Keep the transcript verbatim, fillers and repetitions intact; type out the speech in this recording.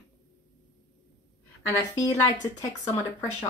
And I feel like to take some of the pressure